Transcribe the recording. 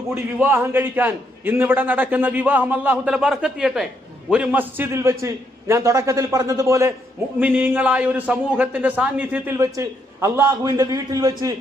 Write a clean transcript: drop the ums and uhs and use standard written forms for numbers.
കൂടി വിവാഹം കഴിക്കാൻ ഇന്നിവിടെ നടക്കുന്ന വിവാഹം അല്ലാഹു തആല ബർക്കത്ത് ചെയ്യട്ടെ. ഒരു മസ്ജിദിൽ വെച്ച്, ഞാൻ തുടക്കത്തിൽ പറഞ്ഞതുപോലെ മുഅ്മിനീങ്ങളായ ഒരു സമൂഹത്തിന്റെ സാന്നിധ്യത്തിൽ വെച്ച്, അള്ളാഹുവിന്റെ വീട്ടിൽ വെച്ച്.